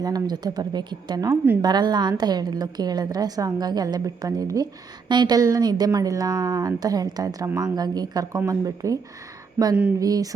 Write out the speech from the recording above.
ನಮ್ಮ ಜೊತೆ ಬರಬೇಕಿತ್ತೇನೋ, ಬರಲ್ಲ ಅಂತ ಹೇಳಿದ್ಲು ಕೇಳಿದ್ರೆ. ಸೊ ಹಂಗಾಗಿ ಅಲ್ಲೇ ಬಿಟ್ಟು ಬಂದಿದ್ವಿ. ನೈಟೆಲ್ಲ ನಿದ್ದೆ ಮಾಡಿಲ್ಲ ಅಂತ ಹೇಳ್ತಾಯಿದ್ರಮ್ಮ, ಹಂಗಾಗಿ ಕರ್ಕೊಂಬಂದ್ಬಿಟ್ವಿ, ಬಂದ್ವಿ. ಸೊ.